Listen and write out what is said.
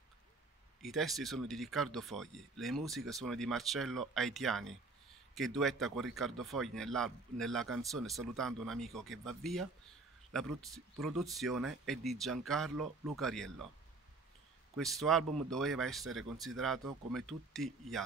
I testi sono di Riccardo Fogli, le musiche sono di Marcello Haitiani, che duetta con Riccardo Fogli nella canzone Salutando un amico che va via. La produzione è di Giancarlo Lucariello. Questo album doveva essere considerato come tutti gli altri.